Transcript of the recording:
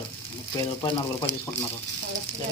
35 రూపాయలు, 40 రూపాయలు తీసుకుంటున్నారు.